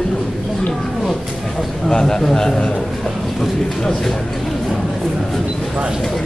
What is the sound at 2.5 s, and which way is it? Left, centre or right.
Speech, left.